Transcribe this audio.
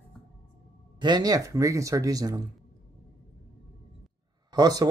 And yeah, from here you can start using them. Also,